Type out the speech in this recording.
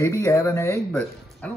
Maybe add an egg, but I don't